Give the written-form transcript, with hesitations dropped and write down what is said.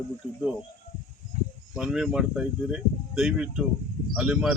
ಬಿಟ್ಟಿದ್ದು ಮನವಿ ಮಾಡ್ತಾ ಇದ್ದೀರಿ. ದಯವಿಟ್ಟು ಅಲೆಮಾರಿ.